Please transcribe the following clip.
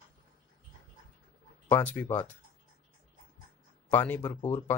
पांचवी बात, पानी। भरपूर।